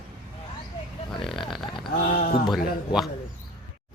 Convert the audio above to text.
अरे अरे, अरे, अरे, खूप भरलं आहे. वा.